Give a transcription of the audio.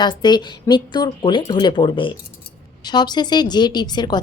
আস্তে মৃত্যুর কোলে ঢলে পড়বে। সবশেষে যে টিপসের কথা।